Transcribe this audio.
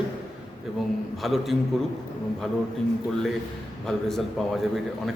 এবং ভালো টিম করুক এবং ভালো টিম করলে ভালো রেজাল্ট পাওয়া যাবে। এটা অনেক।